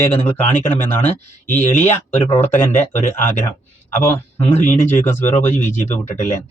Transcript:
നിങ്ങൾ കാണിക്കണമെന്നാണ് ഈ എളിയ ഒരു പ്രവർത്തകന്റെ ഒരു ആഗ്രഹം. അപ്പോൾ നിങ്ങൾ വീണ്ടും ചോദിക്കും, സ്പീറോ ബോജി BJP വിട്ടിട്ടില്ലേ?